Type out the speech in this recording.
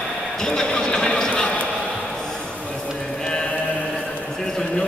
どんな気持ちで入りましたか？そうですね、選手の